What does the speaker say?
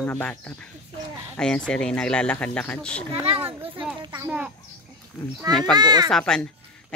Mga bata. Ayan si Ray, naglalakad-lakad siya. Tara, mag-usap na tayo. May pag-uusapan.